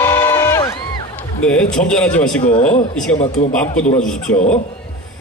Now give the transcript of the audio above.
네, 점잖하지 마시고 이 시간만큼은 마음껏 놀아주십시오.